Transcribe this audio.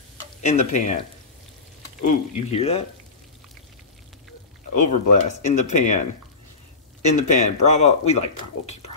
In the pan. Ooh, you hear that? Overblast in the pan. In the pan. Bravo. We like Bravo. Keep Bravo.